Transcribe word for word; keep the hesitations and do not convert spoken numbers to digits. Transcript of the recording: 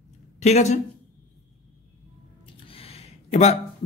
ঠিক আছে? এবার।